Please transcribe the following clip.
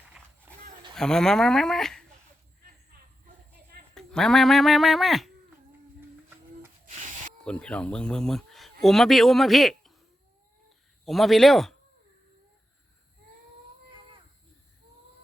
มามามามามามามามามามามา คนพี่น้องเบิ้งเบิ้งเบิ้งอุ้มมาพี่อุ้มมาพี่ อุ้มมาพี่เร็ว